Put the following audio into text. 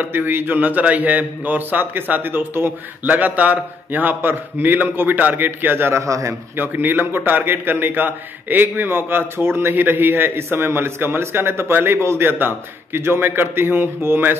करती हुई जो नजर आई है। और साथ के साथ ही दोस्तों लगातार यहां पर नीलम को भी टारगेट किया जा रहा है, क्योंकि नीलम को टारगेट करने का एक भी मौका छोड़ नहीं रही है इस समय मलिश्का। मलिश्का ने तो पहले ही बोल दिया था कि जो मैं करती हूं वो मैं